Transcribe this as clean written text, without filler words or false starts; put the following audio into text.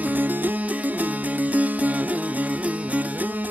(no speech)